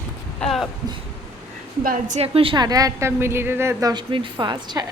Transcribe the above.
বাজছে এখন 8:30, মিলির 10 মিনিট ফাস্ট।